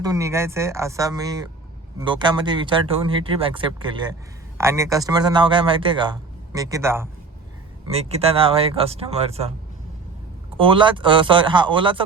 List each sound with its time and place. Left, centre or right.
0.0 s a man's voice: centre
10.6 s a man's voice: centre